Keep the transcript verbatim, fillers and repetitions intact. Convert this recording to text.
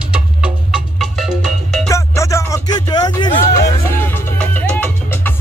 Jaja Ọkịja enyi.